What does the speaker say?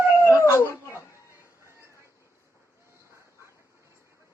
এবার কাজল পরাও।